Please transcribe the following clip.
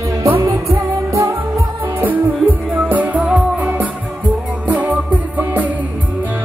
But the train don't run to you no more. Poor, poor, pretty for me.